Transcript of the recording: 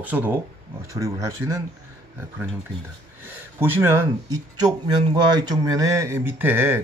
없어도 조립을 할 수 있는 그런 형태입니다. 보시면 이쪽 면과 이쪽 면의 밑에